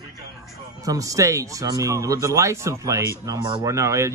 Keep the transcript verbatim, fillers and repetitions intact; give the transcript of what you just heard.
Some states, I mean, with the license plate number, well, no, it,